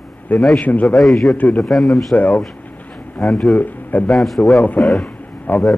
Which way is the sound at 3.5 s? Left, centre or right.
Left.